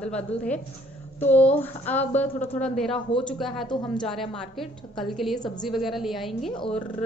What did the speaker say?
बादल थे। तो अब थोड़ा थोड़ा अंधेरा हो चुका है, तो हम जा रहे हैं मार्केट, कल के लिए सब्ज़ी वगैरह ले आएंगे। और।